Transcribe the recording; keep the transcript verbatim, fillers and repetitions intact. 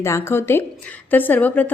दाखवते. तर सर्वप्रथम.